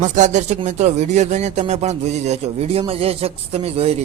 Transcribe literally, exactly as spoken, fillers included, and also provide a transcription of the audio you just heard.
નમસ્કાર દર્શક મિત્રો, વિડીયો જોઈને તમે પણ જોઈ જશો. વિડીયોમાં જે શખ્સ તમે જોઈ.